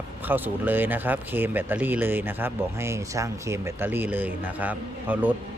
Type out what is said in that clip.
เข้าศูนย์เลยนะครับ เคลมแบตเตอรี่เลยนะครับ บอกให้ช่างเคลมแบตเตอรี่เลยนะครับเพราะรถ